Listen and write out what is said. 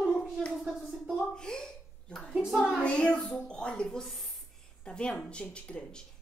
Mundo que Jesus ressuscitou. O que a senhora acha? Mesmo? Olha, você... Tá vendo, gente grande?